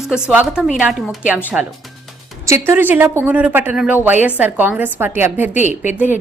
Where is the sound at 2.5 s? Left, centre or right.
Right.